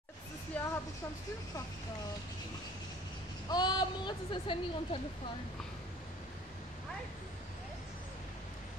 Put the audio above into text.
Letztes Jahr habe ich ganz viel Kraft gehabt. Oh, Moritz ist das Handy runtergefallen.